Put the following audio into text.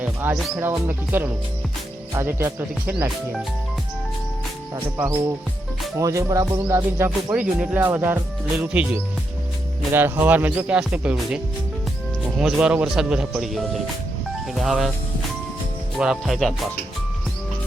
એમ આજે ખેડાવવાનું નક્કી કરેલું, આજે ટ્રેક્ટરથી ખેડ નાખીએ એમ. સાથે પાછું મોજે બરાબર હું ડાબીને ઝાપટું પડી ગયું ને એટલે આ વધારે લીલું થઈ ગયું. એટલે સવારમાં જો કે આસ્તે પડ્યું છે, હોજવારો વરસાદ બધા પડી ગયો છે, એટલે હવે બરાબર થાય ત્યાં પાછું.